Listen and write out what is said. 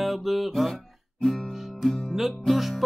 Gardera. Ne touche pas.